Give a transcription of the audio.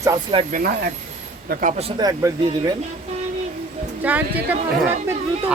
Charge লাগবে না, একটা কাপের সাথে একবার দিয়ে দিবেন। যার যেটা ভালো লাগবে দ্রুত।